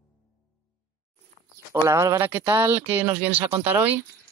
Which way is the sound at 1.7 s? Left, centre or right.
Right.